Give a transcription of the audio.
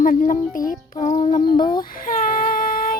Madlang people ang buhay.